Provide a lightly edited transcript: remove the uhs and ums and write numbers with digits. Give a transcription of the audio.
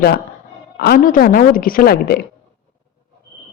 ಅನುದಾನ ಒದಗಿಸಲಾಗಿದೆ.